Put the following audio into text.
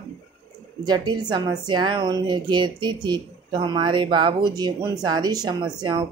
जटिल समस्याएं उन्हें घेरती थी तो हमारे बाबूजी उन सारी समस्याओं।